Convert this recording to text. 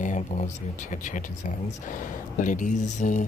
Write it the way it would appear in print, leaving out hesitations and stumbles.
हैं बहुत से अच्छे अच्छे डिज़ाइंस। लेडीज़।